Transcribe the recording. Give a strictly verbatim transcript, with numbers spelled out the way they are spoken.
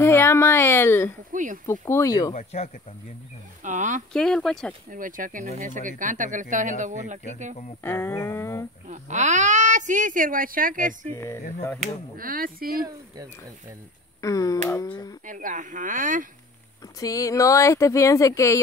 Se llama el Pucuyo. Pucuyo. El guachaque también dicen. Ah. ¿Qué es el guachaque? El guachaque no es ese que canta, que le estaba haciendo voz aquí. Que... Como ah. Ah, sí, sí, el guachaque, sí. Ah, sí. El, el, el, mm. El, ajá. Sí, no, este, fíjense que yo.